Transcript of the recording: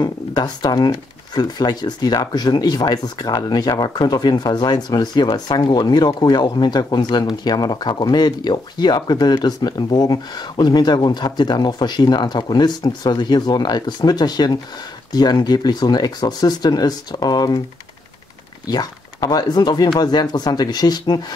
Das dann, vielleicht ist die da abgeschnitten, ich weiß es gerade nicht, aber könnte auf jeden Fall sein, zumindest hier, weil Sango und Miroku ja auch im Hintergrund sind und hier haben wir noch Kagome, die auch hier abgebildet ist mit einem Bogen und im Hintergrund habt ihr dann noch verschiedene Antagonisten, beziehungsweise hier so ein altes Mütterchen, die angeblich so eine Exorzistin ist. Ja, aber es sind auf jeden Fall sehr interessante Geschichten.